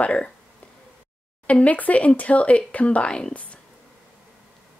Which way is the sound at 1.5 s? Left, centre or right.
Left.